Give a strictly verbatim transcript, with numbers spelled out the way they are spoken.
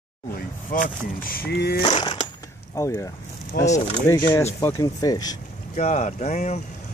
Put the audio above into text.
Holy fucking shit. Oh yeah. That's a big ass fucking fish. God damn.